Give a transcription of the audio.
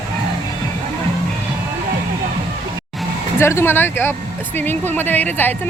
जर तुम्हाला स्विमिंग पूलमध्ये वगैरे जायचं.